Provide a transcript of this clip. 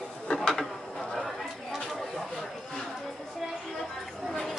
白焼きが一つと何が。